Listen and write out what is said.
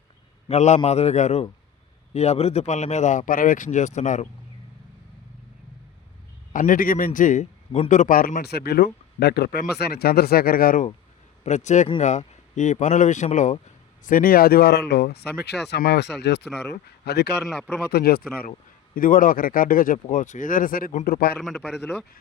గల్లా మాధవి గారు ఈ అభివృద్ధి పనుల మీద పర్యవేక్షణ చేస్తున్నారు. అన్నిటికీ మించి గుంటూరు పార్లమెంట్ సభ్యులు డాక్టర్ పెమ్మసాని చంద్రశేఖర్ గారు ప్రత్యేకంగా ఈ పనుల విషయంలో శని ఆదివారాల్లో సమీక్షా సమావేశాలు చేస్తున్నారు, అధికారులను అప్రమత్తం చేస్తున్నారు. ఇది కూడా ఒక రికార్డుగా చెప్పుకోవచ్చు. ఏదైనా సరే గుంటూరు పార్లమెంట్ పరిధిలో.